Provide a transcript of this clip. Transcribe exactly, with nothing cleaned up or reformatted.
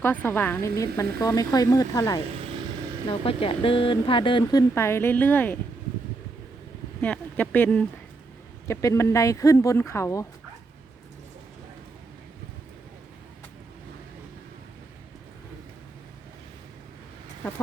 ก็สว่างนิดๆมันก็ไม่ค่อยมืดเท่าไหร่ เราก็จะเดินพาเดินขึ้นไปเรื่อยๆ เนี่ยจะเป็น จะเป็นบันไดขึ้นบนเขา